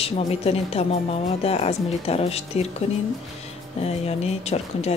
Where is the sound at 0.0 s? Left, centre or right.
Left.